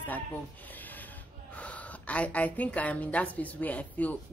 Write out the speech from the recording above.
That, but I think I am in that space where I feel.